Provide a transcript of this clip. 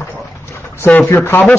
So if your cobble